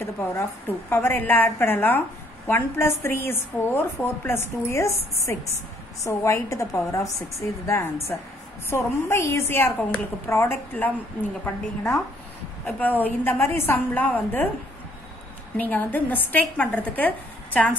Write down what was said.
To the power of 2. Power எல்லாம் add பண்ணலாம். 1 plus 3 is 4, 4 plus 2 is 6. So y to the power of 6. இதுதான் answer. So ரொம்ப ஈஸியாக இருக்கும் உங்களுக்கு ப்ராடக்ட்லாம் நீங்கள் பண்ணீங்கன்னா. இப்போ இந்த மாதிரி சம்லாம் வந்து நீங்கள் வந்து மிஸ்டேக் பண்ணுறதுக்கு சான்ஸ்.